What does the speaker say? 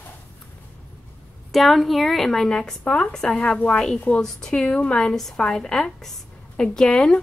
Down here in my next box, I have y equals 2 minus 5x. Again,